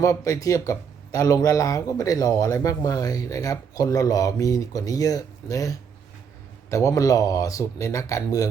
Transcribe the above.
ว่าไปเทียบกับตาลงดาราก็ไม่ได้หล่ออะไรมากมายนะครับ คนหล่อๆมีกว่านี้เยอะนะ แต่ว่ามันหล่อสุดในนักการเมือง